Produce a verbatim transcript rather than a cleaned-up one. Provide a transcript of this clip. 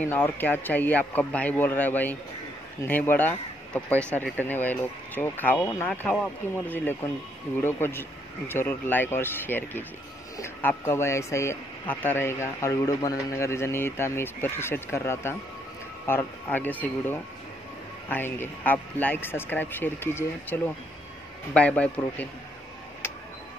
और क्या चाहिए? आपका भाई बोल रहा है भाई, नहीं बढ़ा तो पैसा रिटर्न है भाई लोग। जो खाओ ना खाओ आपकी मर्जी, लेकिन वीडियो को ज़रूर लाइक और शेयर कीजिए। आपका भाई ऐसा ही आता रहेगा। और वीडियो बनाने का रीज़न यही था, मैं इस पर रिसर्च कर रहा था और आगे से वीडियो आएंगे। आप like subscribe share कीजिए। चलो bye bye protein.